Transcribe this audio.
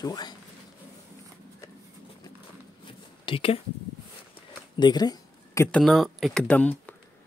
हुआ है, ठीक है। देख रहे हैं कितना एकदम।